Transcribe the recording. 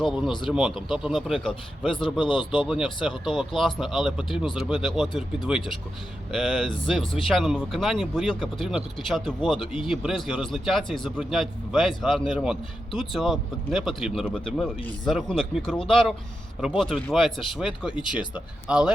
Зроблено з ремонтом. Тобто, наприклад, ви зробили оздоблення, все готово класно, але потрібно зробити отвір під витяжку. В звичайному виконанні бурілка потрібно підключати воду, і її бризги розлетяться і забруднять весь гарний ремонт. Тут цього не потрібно робити. Ми за рахунок мікроудару робота відбувається швидко і чисто. Але